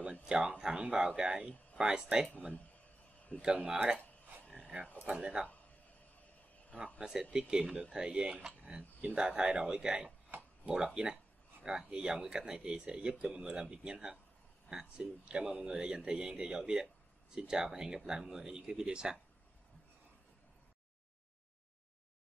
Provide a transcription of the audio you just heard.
Mình chọn thẳng vào cái file step mà mình cần mở đây, rồi open lên thôi. Nó sẽ tiết kiệm được thời gian chúng ta thay đổi cái bộ lọc dưới này. Rồi, hy vọng cái cách này thì sẽ giúp cho mọi người làm việc nhanh hơn. Xin cảm ơn mọi người đã dành thời gian theo dõi video. Xin chào và hẹn gặp lại mọi người ở những cái video sau.